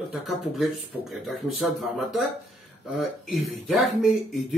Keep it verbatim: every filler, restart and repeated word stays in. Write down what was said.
Така поглед, спогледахме се двамата а, и видяхме един